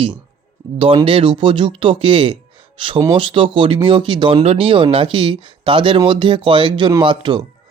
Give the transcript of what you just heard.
দণ্ডের উপযুক্ত কে? সমস্ত কর্মীও কি দণ্ডনীয়, নাকি তাদের মধ্যে কয়েকজন মাত্র?